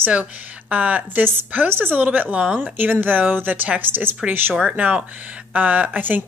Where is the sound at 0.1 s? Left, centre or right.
Right.